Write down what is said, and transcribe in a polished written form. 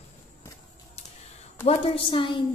Water sign.